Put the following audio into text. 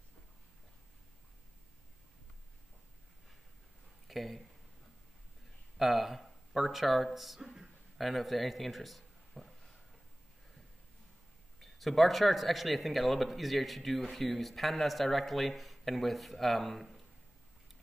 Okay. Bar charts. I don't know if there's anything interesting. So bar charts actually I think are a little bit easier to do if you use pandas directly than with